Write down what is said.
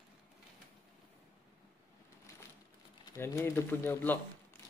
Yang ni dia punya blok.